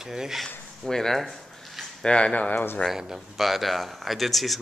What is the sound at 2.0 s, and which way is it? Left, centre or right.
Speech, left.